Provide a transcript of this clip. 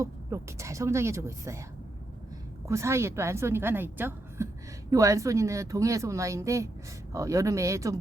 이렇게 잘 성장해주고 있어요. 그 사이에 또 안소니가 하나 있죠. 요 안소니는 동해에서 온 아이인데 여름에 좀